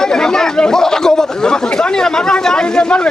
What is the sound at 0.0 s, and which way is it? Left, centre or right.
A man's voice, centre.